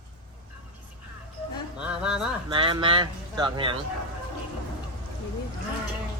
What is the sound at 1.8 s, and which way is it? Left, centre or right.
Speech, centre.